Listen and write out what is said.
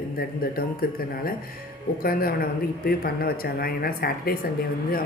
இந்த டேர்முக்கு இருக்கிறனால உட்காந்து அவனை வந்து இப்போயே பண்ண வச்சாதான். ஏன்னா சாட்டர்டே சண்டே வந்து.